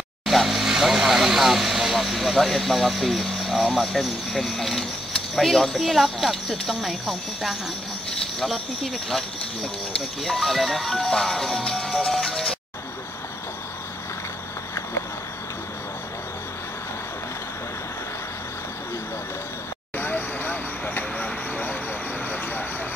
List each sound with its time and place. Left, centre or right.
0.2 s speech: centre
20.0 s vehicle: left